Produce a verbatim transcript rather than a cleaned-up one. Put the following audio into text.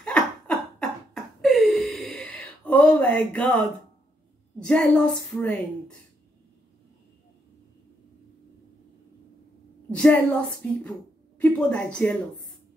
Oh my God. Jealous friend. Jealous people. People that are jealous.